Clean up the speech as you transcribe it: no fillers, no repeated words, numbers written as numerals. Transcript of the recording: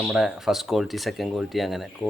നമ്മുടെ first quality, second quality അങ്ങനെ.